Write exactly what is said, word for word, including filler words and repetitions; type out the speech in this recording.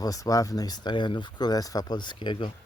Prawosławnej z terenów Królestwa Polskiego.